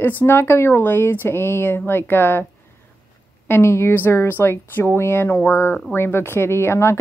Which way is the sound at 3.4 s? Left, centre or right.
Left.